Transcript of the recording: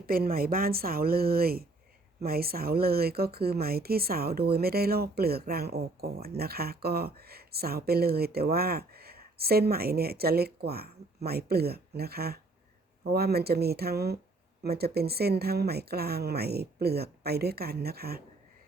เป็นไหมบ้านสาวเลย ไหมสาวเลยก็คือไหมที่สาวโดยไม่ได้ลอกเปลือกรังออกก่อนนะคะ ก็สาวไปเลยแต่ว่า เส้นไหมเนี่ยจะเล็กกว่าไหมเปลือกนะคะ เพราะว่ามันจะเป็นเส้นทั้งไหมกลางไหมเปลือกไปด้วยกันนะคะ